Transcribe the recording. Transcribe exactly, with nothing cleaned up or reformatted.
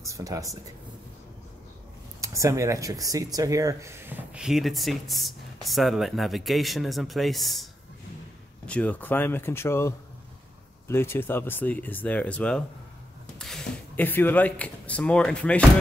Looks fantastic. Semi-electric seats are here, heated seats, satellite navigation is in place, dual climate control, Bluetooth obviously is there as well. If you would like some more information